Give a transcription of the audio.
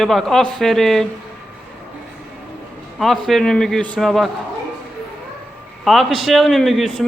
Bak aferin. Aferin Ümmü Gülsüm'e bak. Alkışlayalım Ümmü Gülsüm'ü.